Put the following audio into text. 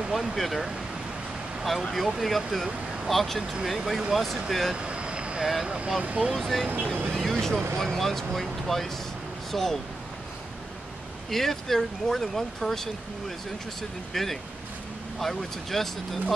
One bidder. I will be opening up the auction to anybody who wants to bid, and upon closing, it will be the usual going once, going twice, sold. If there's more than one person who is interested in bidding, I would suggest that the